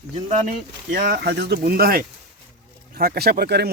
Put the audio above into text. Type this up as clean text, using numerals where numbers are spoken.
जिंदाने या हळदीचा जो बुंदा आहे हा कशा प्रकारे.